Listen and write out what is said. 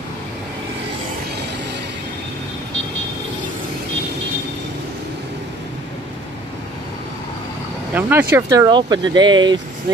I'm not sure if they're open today.